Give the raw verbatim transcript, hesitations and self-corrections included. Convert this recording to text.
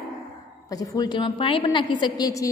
પછી ફૂલ છોડમાં પાણી પણ નાખી શકીએ છીએ.